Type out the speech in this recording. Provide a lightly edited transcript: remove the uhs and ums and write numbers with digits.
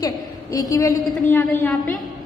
है, ए की वैल्यू कितनी आ गई यहाँ पे?